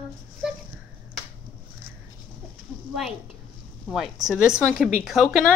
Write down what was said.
White. White. So this one could be coconut.